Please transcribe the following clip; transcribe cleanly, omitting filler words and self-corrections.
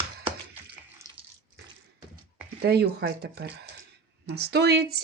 Даю, хай тепер настоїться.